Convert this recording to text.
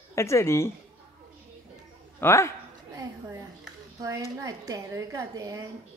在这里，啊？哎，会啊，会，那会地落到地。